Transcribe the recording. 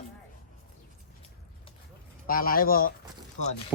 ปลาไหลบ่ก่อน